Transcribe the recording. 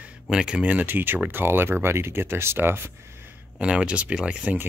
When it came in, the teacher would call everybody to get their stuff. And I would just be like thinking,